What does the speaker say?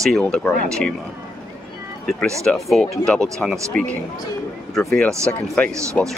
Seal the growing tumour. Did blister a forked and double tongue of speaking, would reveal a second face whilst.